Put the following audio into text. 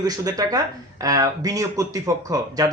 সুদের টাকা বিনিয়োগ কর্তৃপক্ষ যাদের।